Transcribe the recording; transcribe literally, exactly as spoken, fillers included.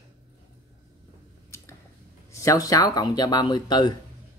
sáu mươi sáu cộng cho ba mươi tư.